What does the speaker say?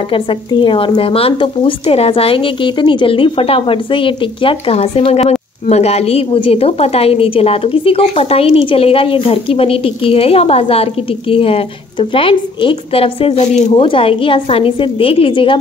कर सकती हैं। और मेहमान तो पूछते रह जाएंगे कि इतनी जल्दी फटाफट से ये टिक्कियाँ कहाँ से मंगा ली, मुझे तो पता ही नहीं चला। तो किसी को पता ही नहीं चलेगा ये घर की बनी टिक्की है या बाजार की टिक्की है। तो फ्रेंड्स, एक तरफ से जब ये हो जाएगी आसानी से देख लीजिएगा।